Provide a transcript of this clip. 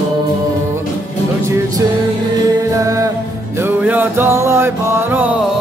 ယုံကြည်ခြင်းနဲ့ လိုရာတောင်းလိုက်ပါတော့။